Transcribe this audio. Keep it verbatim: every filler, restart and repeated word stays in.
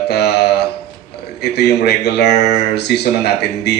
Uh, ito yung regular season na natin, hindi.